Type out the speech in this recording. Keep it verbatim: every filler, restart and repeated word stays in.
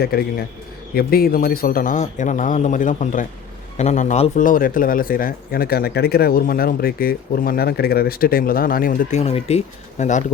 கிடைக்குங்க. எப்படி இது மாதிரி சொல்கிறேன்னா, ஏன்னா நான் அந்த மாதிரி தான் பண்ணுறேன். ஏன்னா நான் நாள் ஃபுல்லாக ஒரு இடத்துல வேலை செய்கிறேன். எனக்கு அந்த கிடைக்கிற ஒரு மணி நேரம் பிரேக்கு, ஒரு மணி நேரம் கிடைக்கிற ரெஸ்ட்டு டைமில் தான் நானே வந்து தீவனம் வெட்டி அந்த ஆட்டு.